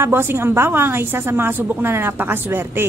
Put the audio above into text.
Bossing, ang bawang ay isa sa mga subok na napakaswerte.